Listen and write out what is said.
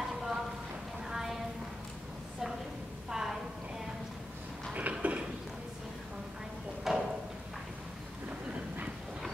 Ajiboff, and I am 75, and I'm going to be doing a scene called I'm Bored.